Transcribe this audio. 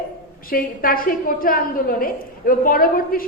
তার সেই কোটা আন্দোলনে এবং পরবর্তী।